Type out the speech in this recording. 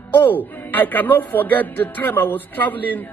Oh, I cannot forget the time I was traveling.